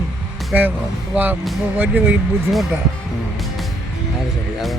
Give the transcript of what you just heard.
ഒക്കെ വലിയ ബുദ്ധിമുട്ടാണ്. അത് ശരി. അത്.